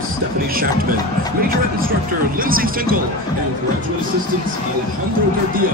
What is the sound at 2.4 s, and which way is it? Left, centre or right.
Speech, right.